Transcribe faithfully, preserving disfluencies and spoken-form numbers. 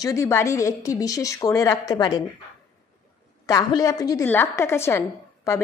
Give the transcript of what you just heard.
যদি বাড়ির একটি বিশেষ কোণে রাখতে পারেন, তাহলে আপনি যদি লাখ টাকা চান, পাবেন।